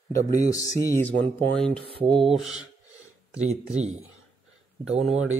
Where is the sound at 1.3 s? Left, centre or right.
Centre.